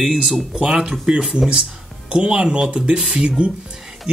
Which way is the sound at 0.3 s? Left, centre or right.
Right.